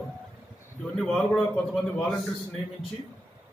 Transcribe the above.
ఇవన్నీ వాళ్ళు కూడా కొంతమంది వాలంటీర్స్ నియమించి.